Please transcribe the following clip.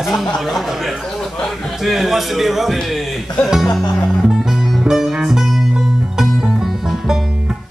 He wants to be a roadie.